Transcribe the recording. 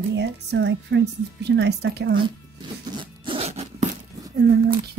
Yet. So like for instance, pretend I stuck it on, and then like